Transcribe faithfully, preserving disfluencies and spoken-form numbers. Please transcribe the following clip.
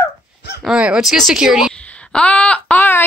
Alright, let's get security. Uh, alright.